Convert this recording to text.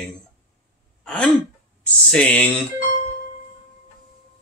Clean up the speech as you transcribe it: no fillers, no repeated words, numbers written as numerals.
I'm saying.